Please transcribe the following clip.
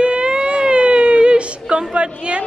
Yay! Compartiendo.